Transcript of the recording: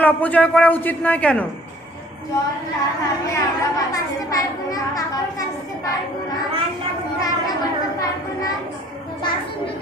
অপচয় করা উচিত নয় কেন? জল না থাকলে আমরা বাঁচতে পারবো না, কাপড় কাচতে পারবো না, রান্না করতে পারবো না, বাসন।